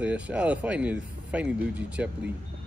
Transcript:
Ale fajni, fajni ludzie, ciepli.